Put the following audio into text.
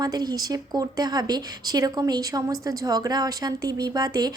আমাদের হিসেব করতে হবে, সেরকম এই সমস্ত ঝগড়া অশান্তি বিবাদে।